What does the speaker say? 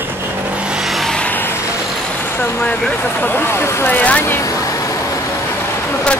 Это моя дочка с подружкой своей Аней. Мы